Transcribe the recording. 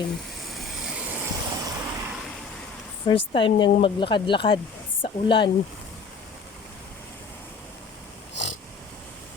First time niyang maglakad-lakad sa ulan.